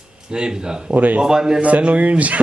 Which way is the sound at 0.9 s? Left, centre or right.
Right.